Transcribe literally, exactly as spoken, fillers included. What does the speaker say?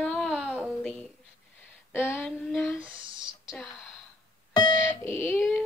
I'll leave the nest. You.